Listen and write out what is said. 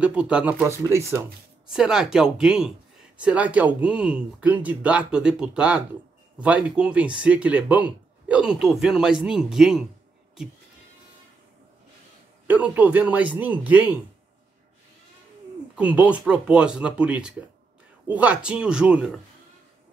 Deputado na próxima eleição. Será que algum candidato a deputado vai me convencer que ele é bom? Eu não estou vendo mais ninguém com bons propósitos na política. O Ratinho Júnior.